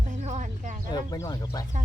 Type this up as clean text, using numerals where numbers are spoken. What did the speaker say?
ไปนอนค่ะ เออไปนอนก็ไป